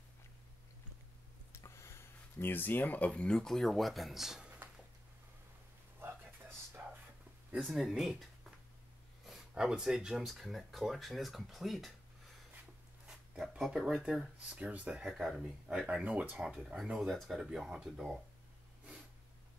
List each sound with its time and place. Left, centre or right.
1.6 s a sound: left
3.1 s speech: centre
6.8 s whispering: right
7.7 s speech: centre
9.5 s speech: centre
13.0 s a sound: centre
13.6 s speech: centre
14.5 s speech: centre
15.1 s speech: centre
15.9 s speech: centre